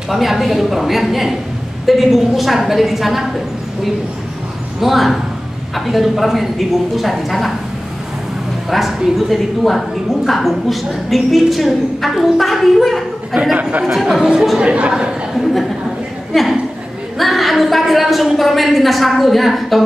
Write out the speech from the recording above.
Pami abdi gaduh permen nya teu dibungkusan bade dicandak teu ku ibu. Moal. Abdi gaduh permen dibungkusan dicandak. Teras ku ibu teh dituang, dibuka bungkusna, dipiceun. Atuh nu tadi we atuh. Aya dipiceun mah bungkusna. Nya. Nah, anu tadi langsung permen dina sakunya tong.